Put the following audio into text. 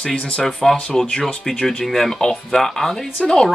Season so far, so we'll just be judging them off that, and it's an alright